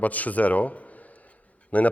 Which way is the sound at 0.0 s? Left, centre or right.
Left.